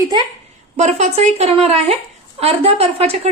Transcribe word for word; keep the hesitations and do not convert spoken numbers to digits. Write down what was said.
इथे बर्फाचंही करणार आहे. अर्धा बर्फाच्या.